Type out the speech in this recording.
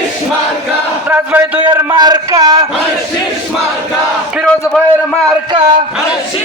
রাজবাড়ী দুইয়ের মার্কা, ফিরোজ ভাইয়ের মার্কা।